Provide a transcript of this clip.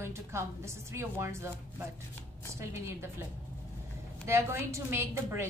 Going to come. This is Three of Wands though, but still we need the flip. They are going to make the bridge.